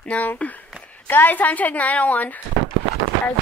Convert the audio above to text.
No. Guys, time check 9:01.